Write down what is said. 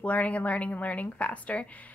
Learning and learning and learning faster.